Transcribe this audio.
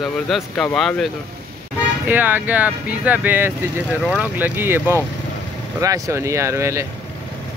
ज़बरदस्त कबाब है। तो ये आ गया पिज़्ज़ा बेस, जैसे रौनक लगी है, बहुत रश होनी यार वेले।